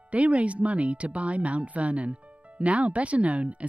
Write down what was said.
They raised money to buy Mount Vernon, now better known as